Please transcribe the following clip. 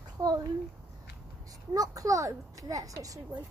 Closed. Not closed, that's actually way.